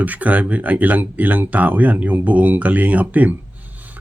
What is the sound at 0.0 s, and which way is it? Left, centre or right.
Speech, right.